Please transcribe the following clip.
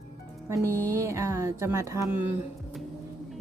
วันนี้จะมาทำ